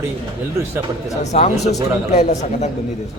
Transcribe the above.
ಎಲ್ಲರೂ ಇಷ್ಟಪಡ್ತೀರಾ. Songs, screen play ಎಲ್ಲ ಸಖತ್ತಾಗಿ ಬಂದಿದೆ ಸರ್.